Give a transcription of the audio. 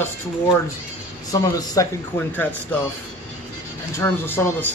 Towards some of his second quintet stuff in terms of some of the